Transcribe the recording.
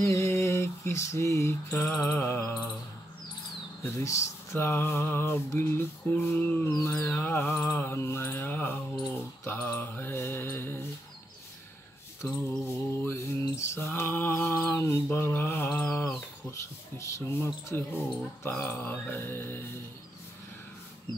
किसी का रिश्ता बिल्कुल नया नया होता है, तो वो इंसान बड़ा खुशकिस्मत होता है।